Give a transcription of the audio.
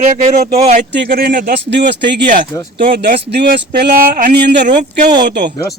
Spray કર્યો તો આજથી કરીને 10 દિવસ થઈ ગયા. તો 10 દિવસ પહેલા આની અંદર રોગ કેવો હતો? 10.